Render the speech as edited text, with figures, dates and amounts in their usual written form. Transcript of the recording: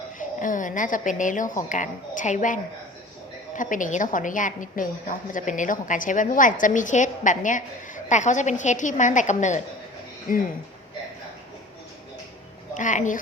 เออน่าจะเป็นในเรื่องของการใช้แว่น ถ้าเป็นอย่างนี้ต้องขออนุญาตนิดนึงเนาะมันจะเป็นในเรื่องของการใช้แว่นเพราะว่าจะมีเคสแบบเนี้ย แต่เขาจะเป็นเคสที่มาตั้งแต่กำเนิด นะคะอันนี้